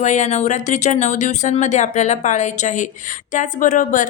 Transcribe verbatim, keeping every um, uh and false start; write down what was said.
या नवरात्रीच्या नऊ दिवसांमध्ये आपल्याला पाळायचे आहे. त्याचबरोबर.